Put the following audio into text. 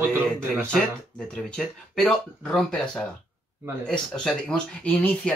De Trebuchet, pero rompe la saga. Vale. Es, o sea, digamos, inicia